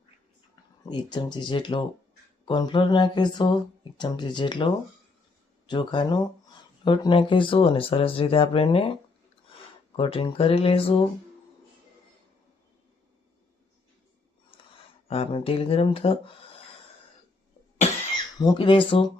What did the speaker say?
1 ચમચી જેટલો કોર્નફ્લોર નાખીશું, 1 ચમચી જેટલો ચોખાનો લોટ નાખીશું અને સરસ રીતે આપણે એને કોટિંગ કરી લઈશું. આપણે તેલ ગરમ મૂકી દઈશું.